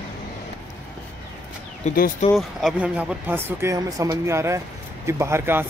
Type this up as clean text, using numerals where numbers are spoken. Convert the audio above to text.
तो दोस्तों अभी हम यहाँ पर फंस चुके हैं, हमें समझ नहीं आ रहा है कि बाहर कहाँ।